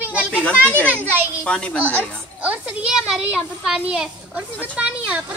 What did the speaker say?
वो पिघलती पानी बन जाएगी, पानी बन जाएगा। और सर ये हमारे यहाँ पर पानी है, और सर पानी यहाँ पर।